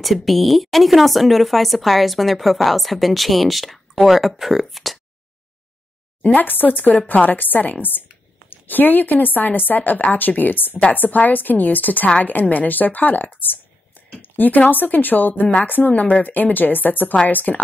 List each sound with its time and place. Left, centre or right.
0.0 s speech: centre
6.2 s speech: left
15.9 s speech: left